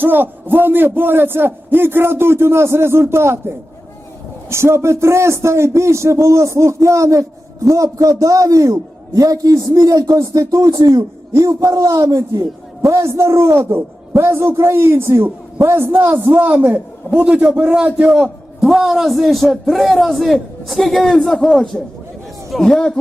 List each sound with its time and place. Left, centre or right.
0.0 s a man's voice: right
18.1 s a man's voice: centre